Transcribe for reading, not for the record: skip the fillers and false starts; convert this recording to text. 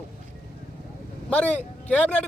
మరి కేబినెట్.